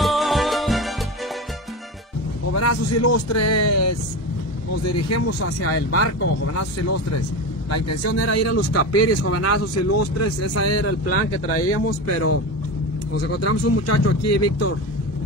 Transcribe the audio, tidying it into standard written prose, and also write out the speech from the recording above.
Jovenazos ilustres, nos dirigimos hacia el barco, jovenazos ilustres. La intención era ir a los Capiris, jovenazos ilustres, ese era el plan que traíamos, pero nos encontramos un muchacho aquí, Víctor.